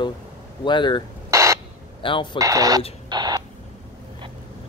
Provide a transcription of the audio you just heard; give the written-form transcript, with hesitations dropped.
Letter Alpha code.